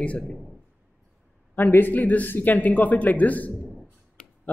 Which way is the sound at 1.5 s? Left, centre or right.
Left.